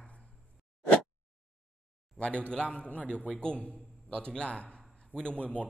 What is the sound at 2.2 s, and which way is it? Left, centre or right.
Speech, left.